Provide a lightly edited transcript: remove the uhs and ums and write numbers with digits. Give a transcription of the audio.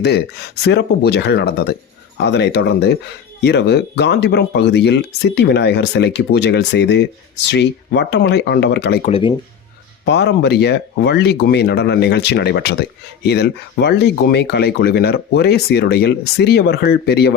சிறப்பு பூஜைகள் நடந்தது. அதனைத் தொடர்ந்து இரவு காந்திபுரம் பகுதியில் சித்தி விநாயகர் சிலைக்கு பூஜைகள் செய்து ஸ்ரீ வட்டமலை ஆண்டவர் கலைக்குழுவின் பாரம்பரிய வள்ளி கும்மி நடன நிகழ்ச்சி நடைபெற்றது. இதில் வள்ளி கும்மி கலைக்குழுவினர் ஒரே சீருடையில் சிறியவர்கள் பெரியவர்கள்.